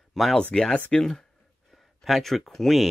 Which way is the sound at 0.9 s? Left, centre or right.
Centre.